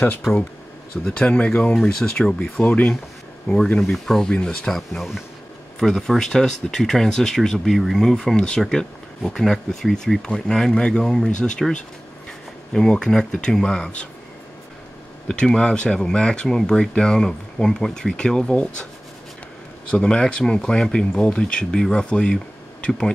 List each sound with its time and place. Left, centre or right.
1.0 s speech: centre
2.6 s speech: left
3.9 s speech: centre
4.3 s speech: centre
4.7 s speech: centre
15.2 s speech: centre
19.9 s speech: centre